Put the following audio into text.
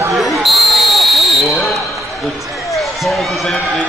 Or the both of them in.